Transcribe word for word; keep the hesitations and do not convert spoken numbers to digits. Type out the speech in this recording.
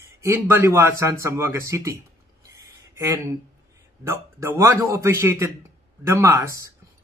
In Baliwasan, Zamboanga City. And the, the one who officiated the Mass.